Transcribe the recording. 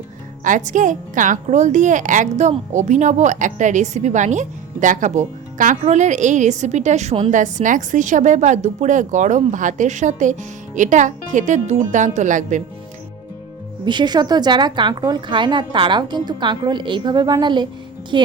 আজকে কাঁকরোল দিয়ে একদম অভিনব একটা রেসিপি বানিয়ে দেখাবো। কাঁকরোলের এই রেসিপিটা সন্ধ্যা স্ন্যাক্স হিসাবে বা দুপুরে গরম ভাতের সাথে এটা খেতে দুর্দান্ত লাগবে। বিশেষত যারা কাঁকরোল খায় না তারাও কিন্তু কাঁকরোল এইভাবে বানালে খেয়ে